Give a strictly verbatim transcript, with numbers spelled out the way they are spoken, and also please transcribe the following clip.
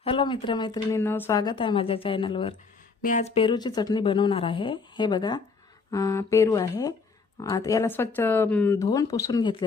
Hello मित्रमैत्रिणींनो, स्वागत आहे माझ्या चॅनलवर. मी आज पेरूची चटणी बनवणार आहे. हे बघा, पेरू आहे. आता याला स्वच्छ धुवून पुसून घेतले.